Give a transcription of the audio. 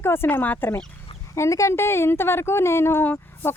కోసమే మాత్రమే. ఎందుకంటే ఇంతవరకు నేను ఒక